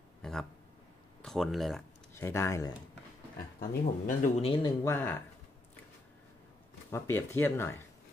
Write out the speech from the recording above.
นะครับ ทนเลยล่ะ ใช้ได้เลย อ่ะตอนนี้ผมมาดูนิดนึงว่า มาเปรียบเทียบหน่อย